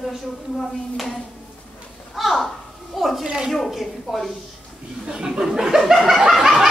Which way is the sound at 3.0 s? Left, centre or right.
Centre.